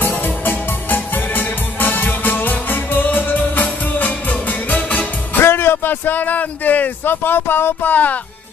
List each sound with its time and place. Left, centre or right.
0.0 s music: left
5.4 s speech: left